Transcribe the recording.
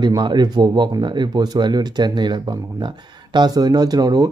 ဒီမှာ repo ပေါ့ခင်ဗျ။ Repo ဆိုရလို့တစ်ချက်နှိပ်လိုက်ပါမယ်ခင်ဗျ။ဒါဆိုရင်တော့ကျွန်တော်တို့